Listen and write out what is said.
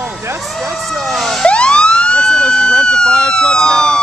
That's one of those rent-a-fire trucks now.